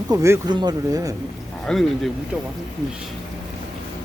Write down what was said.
그러니까 왜 그런 말을 해? 아니, 이제 웃자고 하는 거지.